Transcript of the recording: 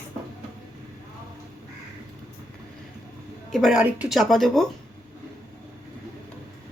এবার আর একটু চাপা দেবো।